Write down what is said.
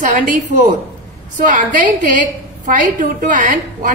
74. So again take 5 2 2 and 1.